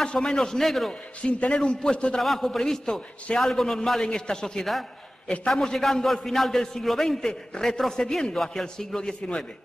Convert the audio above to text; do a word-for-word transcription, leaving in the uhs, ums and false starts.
Más o menos negro, sin tener un puesto de trabajo previsto, sea algo normal en esta sociedad? Estamos llegando al final del siglo veinte, retrocediendo hacia el siglo diecinueve.